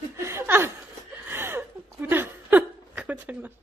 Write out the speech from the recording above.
고장, 고장나.